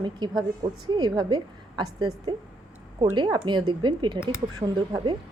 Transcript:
আমি কিভাবে করছি, এইভাবে আস্তে আস্তে করলে আপনিও দেখবেন পিঠাটি খুব সুন্দরভাবে।